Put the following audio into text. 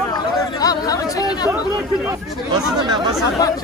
Basın ya basın.